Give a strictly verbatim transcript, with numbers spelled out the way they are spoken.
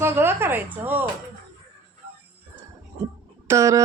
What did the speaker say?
सगळं करायचं हो. तर.